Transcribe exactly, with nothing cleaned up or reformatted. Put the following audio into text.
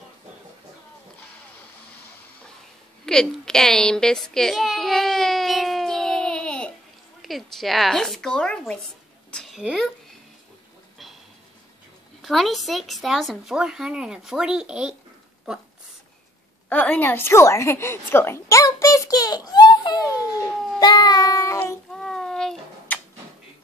Good game, Biscuit. Yay, Yay! Biscuit! Good His job. score was two twenty-six thousand four hundred forty-eight points. Oh, no, score. Score. Go, Biscuit! Yay! Bye! Bye.